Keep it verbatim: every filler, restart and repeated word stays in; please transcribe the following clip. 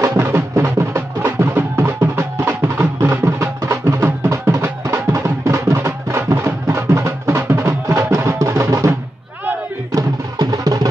(no speech)